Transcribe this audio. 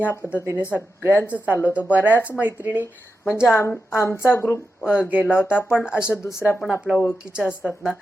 ह्या पद्धतीने सगळ्यांचं चाललं होतं. बऱ्याच मैत्रिणी म्हणजे आमचा ग्रुप गेला होता, पण अशा दुसऱ्या पण आपल्या ओळखीच्या असतात ना.